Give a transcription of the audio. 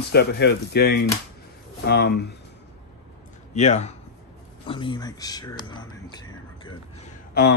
Step ahead of the game. Yeah, let me make sure that I'm in camera good.